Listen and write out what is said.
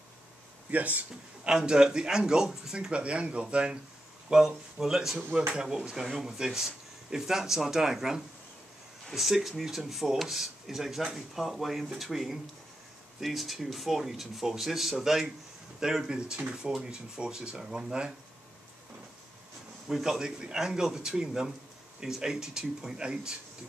Yes, and the angle, if we think about the angle, then, well, let's work out what was going on with this. If that's our diagram, the 6 Newton force is exactly part way in between these two 4 Newton forces, so they would be the two 4 Newton forces that are on there. We've got the angle between them is 82.8